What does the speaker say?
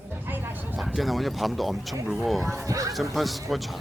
밖에 나오니 바람도 엄청 불고 샌프란시스코.